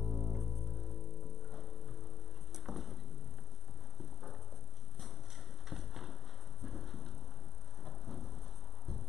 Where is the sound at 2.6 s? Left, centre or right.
Centre.